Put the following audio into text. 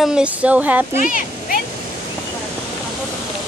Is so happy.